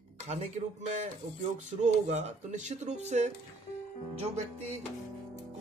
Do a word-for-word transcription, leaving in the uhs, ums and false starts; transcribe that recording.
खाने के रूप में उपयोग शुरू होगा तो निश्चित रूप से जो व्यक्ति।